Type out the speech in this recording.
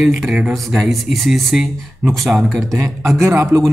Traders guys इसी से नुकसान करते हैं। अगर आप लोगों ने